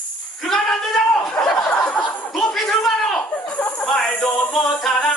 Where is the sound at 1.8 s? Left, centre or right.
Left.